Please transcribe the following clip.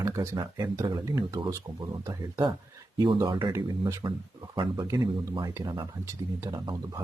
ಹಣಕಾಸಿನ ಯಂತ್ರಗಳಲ್ಲಿ ನೀವು ತೊಡಗಿಸ್ಕೊಬೋದು ಅಂತ ಹೇಳ್ತಾ, ಈ ಒಂದು alternative investment fund ಬಗ್ಗೆ ನಿಮಗೆ ಒಂದು ಮಾಹಿತಿನ ನಾನು ಹಂಚಿದ್ದೀನಿ ಅಂತ ನನ್ನ ಒಂದು.